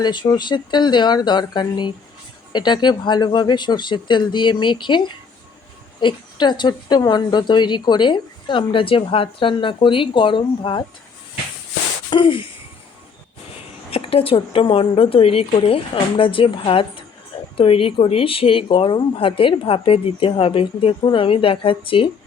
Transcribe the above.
সর্ষের তেল দেওয়ার দরকার নেই। এটাকে ভালোভাবে সর্ষের তেল দিয়ে মেখে একটা ছোট্ট মণ্ড তৈরি করে আমরা যে ভাত রান্না করি, গরম ভাত, একটা ছোট্ট মণ্ড তৈরি করে আমরা যে ভাত তৈরি করি সেই গরম ভাতের ভাপে দিতে হবে। দেখুন আমি দেখাচ্ছি।